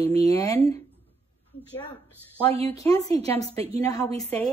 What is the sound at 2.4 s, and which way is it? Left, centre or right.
Speech, centre.